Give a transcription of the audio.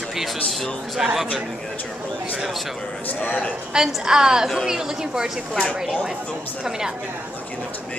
Pieces, because I love it. So. And who are you looking forward to collaborating with coming up? Lucky enough to make.